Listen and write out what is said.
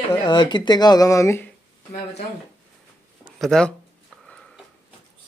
कितने का होगा मामी? मैं बताऊं? बताओ।